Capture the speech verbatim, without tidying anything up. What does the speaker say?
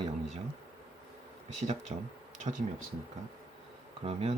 영이죠. 시작점, 처짐이 없으니까. 그러면.